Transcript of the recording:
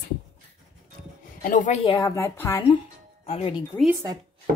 And over here I have my pan already greased. I